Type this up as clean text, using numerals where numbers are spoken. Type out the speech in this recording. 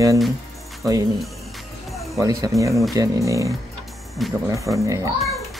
Dan oh ini equalizernya, kemudian ini untuk levelnya ya.